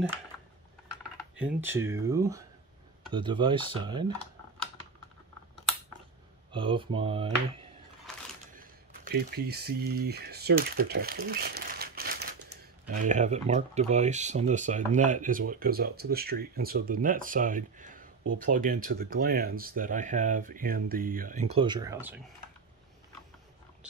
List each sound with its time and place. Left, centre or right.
1.3 s speech: centre
6.5 s speech: centre
8.5 s speech: right; by 22.3 s centre